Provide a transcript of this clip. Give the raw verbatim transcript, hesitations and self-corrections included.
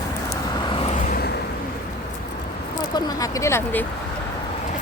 คนมาหากินได้หล่ะพี่ดิ